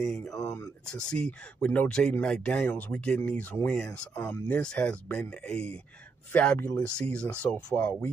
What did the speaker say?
To see with no Jaden McDaniels, we getting these wins. This has been a fabulous season so far. We